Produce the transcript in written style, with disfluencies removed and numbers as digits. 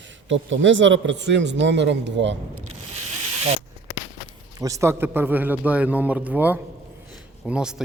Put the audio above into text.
Тобто ми зараз працюємо з номером 2. Ось так тепер виглядає номер 2. Воно.